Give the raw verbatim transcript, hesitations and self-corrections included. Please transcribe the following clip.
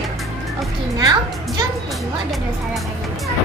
Okay, now jom tengok dodol Sarah balik.